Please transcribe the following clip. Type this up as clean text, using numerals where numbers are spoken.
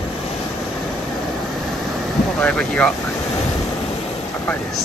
もうだいぶ日が高いです。